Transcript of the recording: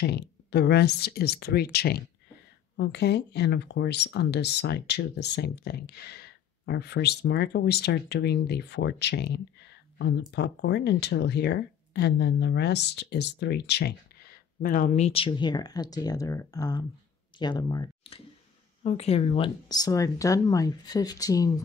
Chain. The rest is 3 chain. Okay, and of course on this side too, the same thing. Our first marker, we start doing the 4 chain on the popcorn until here, and then the rest is 3 chain. But I'll meet you here at the other mark. Okay, everyone, so I've done my 15